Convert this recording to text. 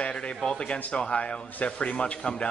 Saturday, both against Ohio. Does that pretty much come down?